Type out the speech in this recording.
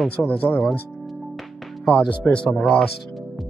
Some of those other ones. Probably just based on the rust.